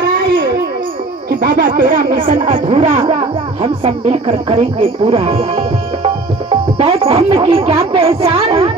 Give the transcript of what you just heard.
कि बाबा तेरा मिशन अधूरा, हम सब मिलकर करेंगे पूरा। बौद्ध धर्म की क्या पहचान?